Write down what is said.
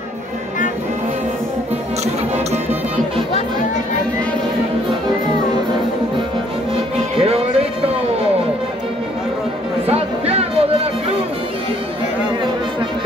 ¡Qué bonito! Santiago de la Cruz.